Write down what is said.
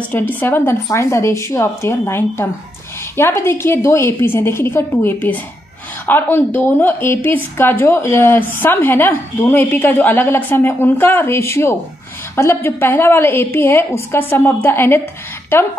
27, then find the ratio of their 9 term. यहाँ पे देखिए दो एपीज हैं, देखिए लिखा 2 एपीज, और उन दोनों एपीज का जो सम है ना, दोनों एपी का जो अलग अलग सम है उनका रेशियो, मतलब जो पहला वाला एपी है उसका sum of the nth term।